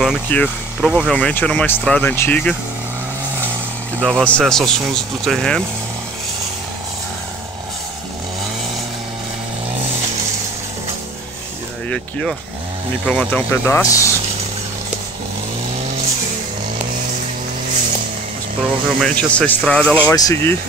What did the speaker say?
Falando que provavelmente era uma estrada antiga que dava acesso aos fundos do terreno. E aí aqui, ó, limpamos até um pedaço. Mas provavelmente essa estrada ela vai seguir.